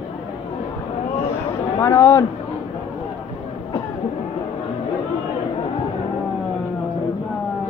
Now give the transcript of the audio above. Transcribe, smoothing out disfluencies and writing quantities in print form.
Man on.